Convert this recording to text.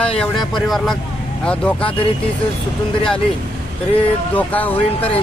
एवढ्या परिवाराला धोका जरी ती सुटून जरी आली तरी धोका होईल तर.